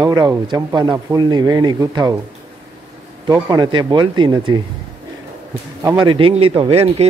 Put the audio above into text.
નવરાવું, ચંપાના ફૂલની વેણી ગુથાવું, તો પણ તે બોલતી નથી. અમારી ઢીંગલી તો વેન.